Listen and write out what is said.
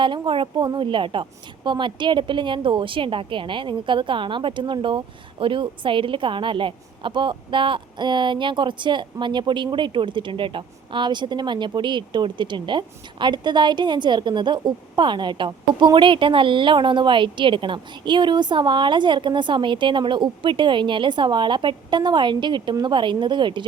കുഴപ്പമൊന്നുമില്ല കേട്ടോ. അപ്പോൾ മറ്റേ അടുപ്പിൽ ഞാൻ ദോശ ഉണ്ടാക്കുകയാണേ. നിങ്ങൾക്കത് കാണാൻ പറ്റുന്നുണ്ടോ? ഒരു സൈഡിൽ കാണാമല്ലേ? അപ്പോൾ ദാ ഞാൻ കുറച്ച് മഞ്ഞപ്പൊടിയും കൂടെ ഇട്ട് കൊടുത്തിട്ടുണ്ട് കേട്ടോ. ആവശ്യത്തിന് മഞ്ഞപ്പൊടി ഇട്ട് കൊടുത്തിട്ടുണ്ട്. അടുത്തതായിട്ട് ഞാൻ ചേർക്കുന്നത് ഉപ്പാണ് കേട്ടോ. ഉപ്പും കൂടെ ഇട്ട് നല്ലോണം ഒന്ന് വഴറ്റിയെടുക്കണം. ഈ ഒരു സവാള ചേർക്കുന്ന സമയത്തെ നമ്മൾ ഉപ്പിട്ട് കഴിഞ്ഞാൽ സവാള പെട്ടെന്ന് വഴണ്ടി കിട്ടും എന്ന് പറയുന്നത് കേട്ടിട്ടുണ്ട്.